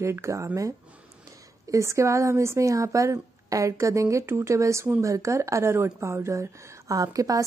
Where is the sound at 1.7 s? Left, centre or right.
Right.